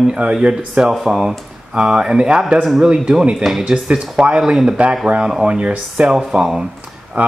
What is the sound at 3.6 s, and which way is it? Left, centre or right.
A man's voice, right.